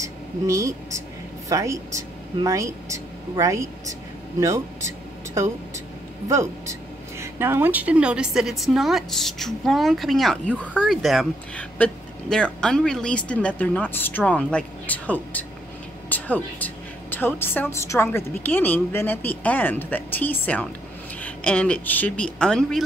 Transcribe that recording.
Meet, fight, might, right, note, tote, vote. Now I want you to notice that it's not strong coming out. You heard them, but they're unreleased in that they're not strong, like tote, tote. Tote sounds stronger at the beginning than at the end, that T sound. And it should be unreleased.